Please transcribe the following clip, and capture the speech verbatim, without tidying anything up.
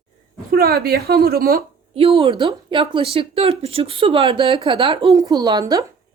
Kurabiye hamurumu yoğurdum. Yaklaşık dört buçuk su bardağı kadar un kullandım.